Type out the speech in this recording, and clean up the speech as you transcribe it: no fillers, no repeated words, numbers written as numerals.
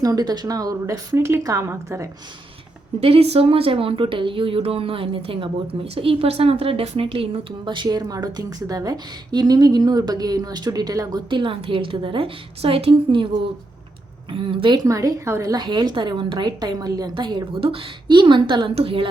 ನೋಡಿದ ತಕ್ಷಣ ಅವರು ಡೆಫಿನೆಟ್ಲಿ ಕಾಮ್ ಆಗ್ತಾರೆ. "There is so much I want to tell you, you don't know anything about me." So ಈ person ಹತ್ರ definitely ಇನ್ನೂ ತುಂಬ ಶೇರ್ ಮಾಡೋ ಥಿಂಗ್ಸ್ ಇದ್ದಾವೆ. ಈ ನಿಮಗೆ ಇನ್ನೂ ಇವ್ರ ಬಗ್ಗೆ ಇನ್ನೂ ಅಷ್ಟು ಡೀಟೇಲಾಗಿ ಗೊತ್ತಿಲ್ಲ ಅಂತ ಹೇಳ್ತಿದ್ದಾರೆ. So I think ನೀವು ವೇಟ್ ಮಾಡಿ, ಅವರೆಲ್ಲ ಹೇಳ್ತಾರೆ ಒಂದು ರೈಟ್ ಟೈಮಲ್ಲಿ ಅಂತ ಹೇಳ್ಬೋದು. ಈ ಮಂತಲ್ಲಂತೂ ಹೇಳಲ್ಲ.